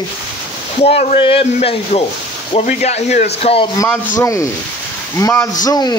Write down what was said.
Juarez, Mexico. What we got here is called Monzon. Monzon.